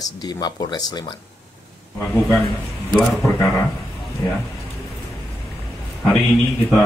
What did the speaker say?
Di Mapolres Sleman. Melakukan gelar perkara, ya. Hari ini kita